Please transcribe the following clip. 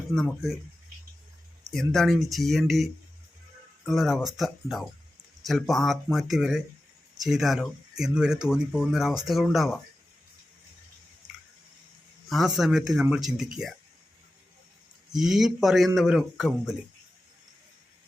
നമുക്ക് എന്താണ് ഇനി ചെയ്യേണ്ടി ഉള്ളൊരവസ്ഥ ഉണ്ടാവും. ചിലപ്പോൾ ആത്മഹത്യ വരെ ചെയ്താലോ എന്ന് വരെ തോന്നിപ്പോകുന്നൊരവസ്ഥകളുണ്ടാവാം. ആ സമയത്ത് നമ്മൾ ചിന്തിക്കുക, ഈ പറയുന്നവരൊക്കെ മുമ്പിൽ.